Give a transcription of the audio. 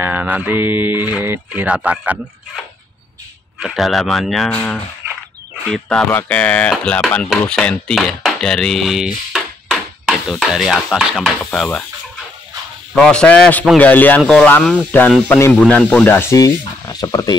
Nah, nanti diratakan kedalamannya kita pakai 80 cm ya, dari atas sampai ke bawah. Proses penggalian kolam dan penimbunan pondasi, nah, seperti